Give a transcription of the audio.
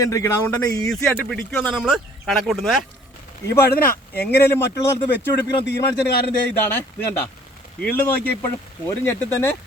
അതുകൊണ്ട് തന്നെ ഈസി ആയിട്ട് പിടിക്കുമെന്നാണ് നമ്മൾ കണക്കൂട്ടുന്നത്. ഈ വഴുതന എങ്ങനെയും മറ്റുള്ള സ്ഥലത്ത് വെച്ച് പിടിപ്പിക്കണം തീരുമാനിച്ചതിന് കാരണം ഇതാണ്. ഇത് കണ്ട ഈൾഡ് നോക്കിയാൽ ഇപ്പോഴും ഒരു ഞെട്ടിൽ തന്നെ.